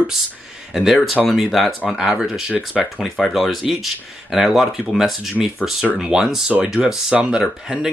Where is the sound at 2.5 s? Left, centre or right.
Right.